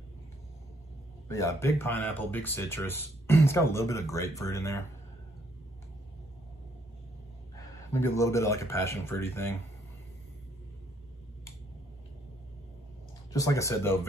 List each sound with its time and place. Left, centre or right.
1.3 s speech: centre
7.9 s speech: centre
13.3 s speech: centre